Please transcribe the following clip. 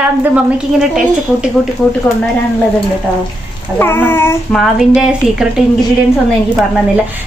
അത് മമ്മിക്ക് ഇങ്ങനെ ടേസ്റ്റ് കൂട്ടി കൂട്ടി കൂട്ടി കൊണ്ടുവരാനുള്ളതുണ്ട് കേട്ടോ. അതാണ് മാവിന്റെ സീക്രട്ട് ഇൻഗ്രീഡിയൻസ് ഒന്നും എനിക്ക് പറഞ്ഞു തന്നില്ല.